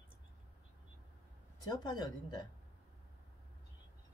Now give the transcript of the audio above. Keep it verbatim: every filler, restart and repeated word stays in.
제어판이 어딘데?